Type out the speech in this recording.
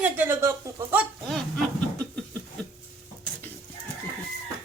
Na talaga akong kagat.